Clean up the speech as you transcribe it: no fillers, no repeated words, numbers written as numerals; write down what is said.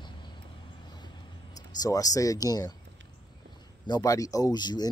So I say again, nobody owes you